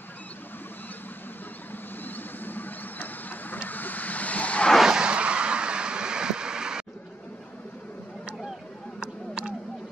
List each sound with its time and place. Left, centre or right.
2.0 s vehicle: left
4.8 s vehicle: centre
9.0 s a sound: centre